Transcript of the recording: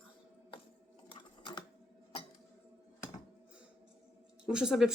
Muszę sobie